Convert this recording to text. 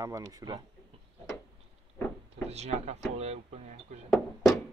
Všude. No. To je totiž nějaká folie úplně jakože.